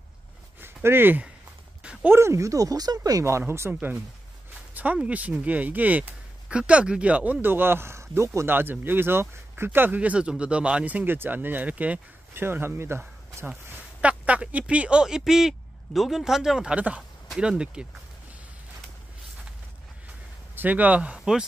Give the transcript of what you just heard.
우리 올해는 유독 흑성병이 많아. 흑성병이 참 이게 신기해. 이게 극과 극이야. 온도가 높고 낮음. 여기서 극과 극에서 좀 더 많이 생겼지 않느냐 이렇게 표현을 합니다. 자, 딱딱 잎이 노균 탄저랑 다르다 이런 느낌. 제가 벌써.